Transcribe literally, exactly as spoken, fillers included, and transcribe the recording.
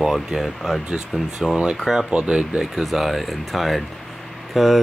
Vlog yet. I've just been feeling like crap all day today because I am tired. Cause